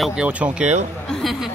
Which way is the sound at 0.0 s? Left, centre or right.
Centre.